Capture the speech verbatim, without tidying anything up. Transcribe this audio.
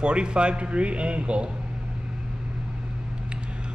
forty-five degree angle.